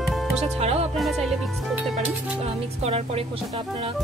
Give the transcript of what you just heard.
খোসা ছাড়াও আপনারা চাইলে মিক্স করতে পারেন। মিক্স করার পরে খোসাটা আপনারা